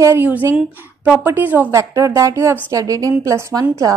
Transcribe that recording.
Here using properties of vector that you have studied in +1 class.